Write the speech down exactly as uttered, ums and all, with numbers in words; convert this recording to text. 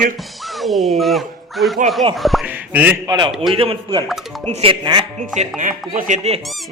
โอ้ โอ้ยพ่อพ่อ หนีพอแล้วโอ้ยเดี๋ยวมันเปื้อนมึงเสร็จนะมึงเสร็จนะกูก็เสร็จดิ